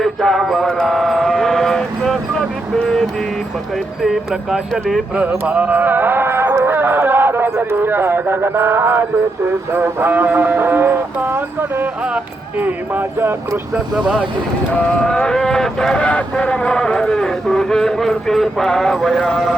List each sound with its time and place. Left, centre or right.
0.0 s mantra: centre
2.7 s music: centre
4.0 s speech: centre
5.1 s speech: centre
5.5 s music: centre
6.7 s a sound: right
7.6 s speech: right
12.0 s speech: centre
13.7 s speech: centre
14.9 s speech: centre